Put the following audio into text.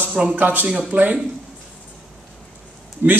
From catching a plane?